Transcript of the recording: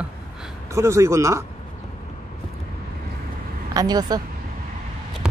터져서 익었나? 안 익었어.